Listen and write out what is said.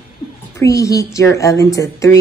Preheat your oven to